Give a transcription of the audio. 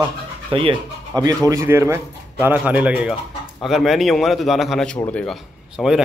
सही है। अब ये थोड़ी सी देर में दाना खाने लगेगा, अगर मैं नहीं आऊँगा ना तो दाना खाना छोड़ देगा, समझ रहे हैं।